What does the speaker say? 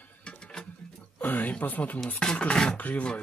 И посмотрим, насколько же она кривая.